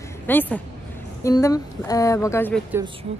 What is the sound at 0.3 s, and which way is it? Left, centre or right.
Speech, centre.